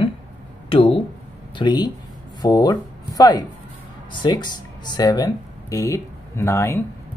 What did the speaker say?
2, 3, 4, 5, 6, 7, 8, 9.